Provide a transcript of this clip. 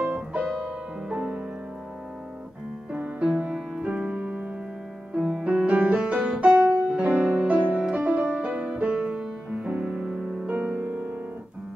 (no speech)